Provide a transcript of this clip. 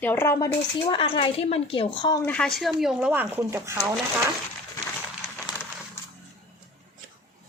เดี๋ยวเรามาดูซิว่าอะไรที่มันเกี่ยวข้องนะคะ เชื่อมโยงระหว่างคุณกับเขานะคะ